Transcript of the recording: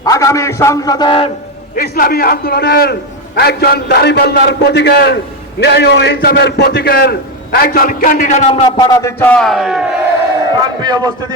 আগামী সংসদে ইসলামী আন্দোলনের একজন দাঁড়িপাল্লার প্রতীকের, ন্যায় ও ইনসাফের প্রতীকের একজন ক্যান্ডিডেট আমরা পাঠাতে চাই। প্রাণপ্রিয় উপস্থিতি।